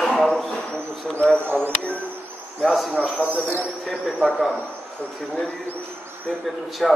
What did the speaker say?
Կարող միգուցե նաև ավելին միասին աշխատել ենք թե պետական խնդիրների, թե պետության։